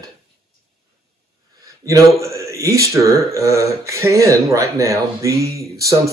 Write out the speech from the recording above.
You know, Easter can right now be